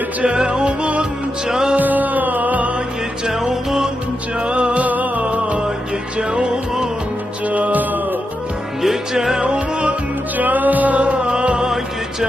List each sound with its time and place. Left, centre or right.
0.2 s music: right
1.5 s music: centre
1.7 s music: right
3.2 s music: centre
4.4 s music: right
5.2 s music: right
6.1 s music: right
7.4 s music: right
8.8 s music: centre; by 9.9 s right
10.3 s music: right